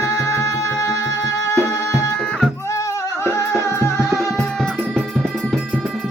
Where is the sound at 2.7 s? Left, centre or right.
Left.